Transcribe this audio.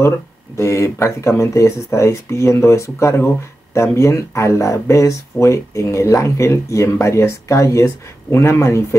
De prácticamente ya se está despidiendo de su cargo. También a la vez fue en El Ángel y en varias calles una manifestación.